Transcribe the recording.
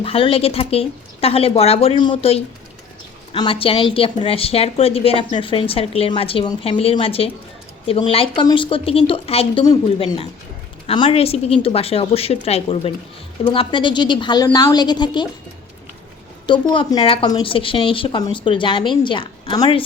ভালো লেগে থাকে তাহলে বরাবরের মতোই আমার চ্যানেলটি আপনারা শেয়ার করে দিবেন আপনার ফ্রেন্ড সার্কেলের মাঝে এবং ফ্যামিলির মাঝে, এবং লাইক কমেন্টস করতে কিন্তু একদমই ভুলবেন না। আমার রেসিপি কিন্তু বাসায় অবশ্যই ট্রাই করবেন, এবং আপনাদের যদি ভালো নাও লেগে থাকে তবুও আপনারা কমেন্ট সেকশানে এসে কমেন্টস করে জানাবেন যে আমার।